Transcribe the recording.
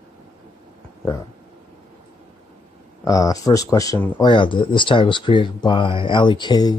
Yeah. First question. Oh yeah, this tag was created by Ali K.